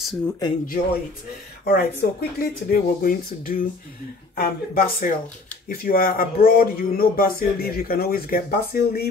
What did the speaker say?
To enjoy it. All right, so quickly today we're going to do basil. If you are abroad, you know basil leaf. You can always get basil leaf.